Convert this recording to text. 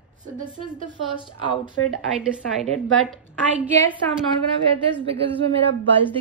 So this is the first outfit I decided, but I guess I'm not gonna wear this because इसमें मेरा bulge.